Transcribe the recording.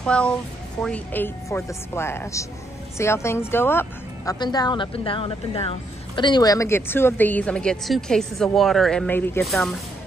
$12.48 for the splash. See how things go up? Up and down, up and down, up and down. But anyway, I'm gonna get two of these. I'm gonna get two cases of water and maybe get them.